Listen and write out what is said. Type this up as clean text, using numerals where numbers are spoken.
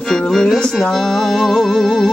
Fearless now.